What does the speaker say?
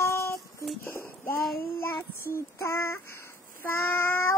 Della città fa.